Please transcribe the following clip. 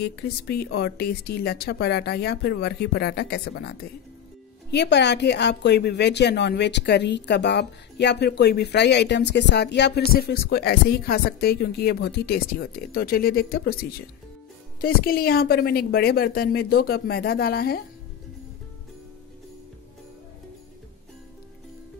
ये क्रिस्पी और टेस्टी लच्छा पराठा या फिर वरकी पराठा कैसे बनाते हैं। ये पराठे आप कोई भी वेज या नॉन वेज करी, कबाब या फिर कोई भी फ्राई आइटम्स के साथ या फिर सिर्फ इसको ऐसे ही खा सकते हैं क्योंकि ये बहुत ही टेस्टी होते हैं। तो चलिए देखते हैं प्रोसीजर। तो इसके लिए यहाँ पर मैंने एक बड़े बर्तन में 2 कप मैदा डाला है।